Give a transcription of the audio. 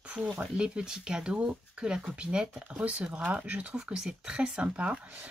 pour les petits cadeaux que la copinette recevra. Je trouve que c'est très sympa.